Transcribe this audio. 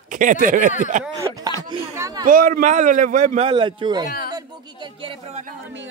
¿Qué te ves? Por malo le fue mal la chuga. El Buki que él quiere probar las hormigas.